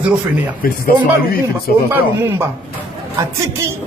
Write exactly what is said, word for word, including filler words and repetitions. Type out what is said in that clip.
Zéro fainéant. Omba Lumumba, Omba Lumumba atiki.